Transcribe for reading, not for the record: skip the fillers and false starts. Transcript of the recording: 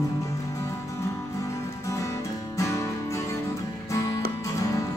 (no speech)